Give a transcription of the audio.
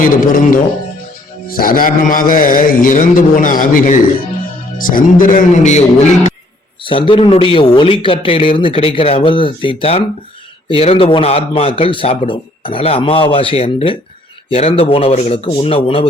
இது பொருந்தும். சாதாரணமாக இறந்து போன ஆவிகள் சந்திரனுடைய ஒளிக்கற்றையிலிருந்து கிடைக்கிற அமிர்தத்தை தான் இறந்து போன ஆத்மாக்கள் சாப்பிடும். அதனால் அமாவாசை அன்று இறந்து போனவர்களுக்கு உண்ண உணவு.